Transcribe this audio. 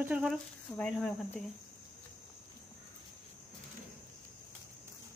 করো, বাইর হবে ওখান থেকে।